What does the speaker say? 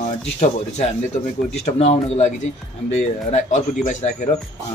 डिस्टर्बहरू चाहिँ हामीले तपाईँको डिस्टर्ब नआउनको लागि चाहिँ हामीले अर्को डिभाइस राखेर।